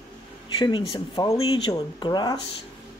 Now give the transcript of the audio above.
Trimming some foliage or grass.